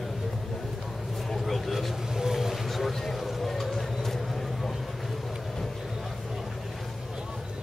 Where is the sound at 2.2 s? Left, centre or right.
Centre.